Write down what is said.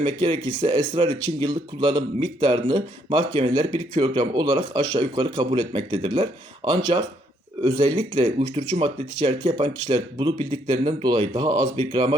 Gerekirse esrar için yıllık kullanım miktarını mahkemeler 1 kilogram olarak aşağı yukarı kabul etmektedirler. Ancak özellikle uyuşturucu madde ticareti yapan kişiler bunu bildiklerinden dolayı daha az bir gramaj